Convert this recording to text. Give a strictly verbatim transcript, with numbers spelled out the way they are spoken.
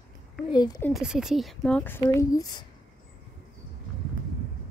With Intercity Mark threes.